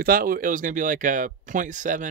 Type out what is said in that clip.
We thought it was going to be like a 0.7